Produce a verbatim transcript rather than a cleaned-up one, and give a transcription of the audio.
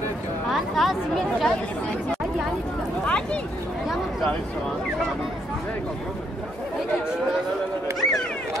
Ah, ah, simit. Hadi, hadi. Hadi.